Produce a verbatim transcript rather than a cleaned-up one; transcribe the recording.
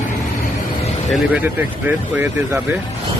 Elevated express ওয়েতে যাবে।